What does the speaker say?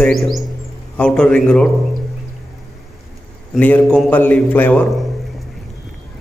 Side outer ring road near Kompally flyover.